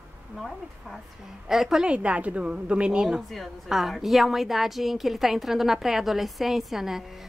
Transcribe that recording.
Não é muito fácil, né? Qual é a idade do menino? 11 anos, Ah, e é uma idade em que ele está entrando na pré-adolescência, né? É.